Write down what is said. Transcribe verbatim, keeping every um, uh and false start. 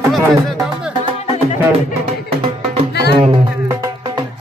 Hello.